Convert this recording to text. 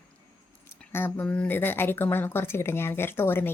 അപ്പം ഇത് അരിക്കുമ്പോൾ നമുക്ക് കുറച്ച് കിട്ടും. ഞാൻ വിചാരിച്ചു തോരൻ.